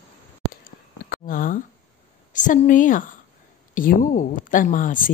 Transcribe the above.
ငါဆနွင်းဟာအရိုးကိုတန်မာစေ။